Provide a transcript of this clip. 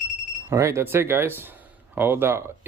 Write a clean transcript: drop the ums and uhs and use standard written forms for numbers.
All right, that's it, guys. All the